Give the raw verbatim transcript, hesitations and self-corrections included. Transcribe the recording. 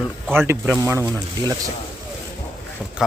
Quality బ్రహ్మాండంగా ఉందండి, deluxe.